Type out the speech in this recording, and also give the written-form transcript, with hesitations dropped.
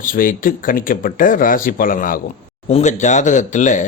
வைத்து கணிக்கப்பட்ட ராசி பலனாகும். உங்கள் ஜாதகத்தில்